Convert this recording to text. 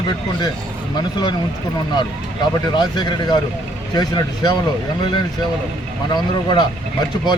పెట్టుకుంటే మనసులోనే ఉంచుకుని ఉన్నారు. కాబట్టి రాజశేఖర రెడ్డి గారు చేసినట్టు సేవలు, ఎనలేని సేవలు మనమందరూ కూడా మర్చిపోలే.